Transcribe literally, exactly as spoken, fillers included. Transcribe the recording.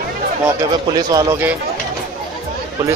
मौके पे पुलिस वालों के। पुलिस।